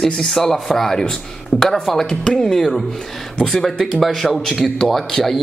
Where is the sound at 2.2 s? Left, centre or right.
Centre.